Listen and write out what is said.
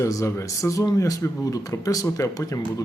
За весь сезон я собі буду прописувати, а потім буду.